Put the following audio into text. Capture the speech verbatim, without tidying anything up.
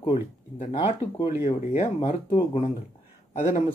கோழி, இந்த நாட்டுக்கோழியோடைய மருத்துவ குணங்கள் அதை நம்ம.